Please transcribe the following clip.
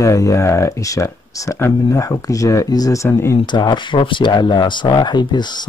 يا عائشة، سأمنحك جائزة إن تعرفت على صاحب.